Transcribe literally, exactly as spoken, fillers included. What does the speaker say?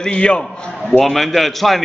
利用我们的串。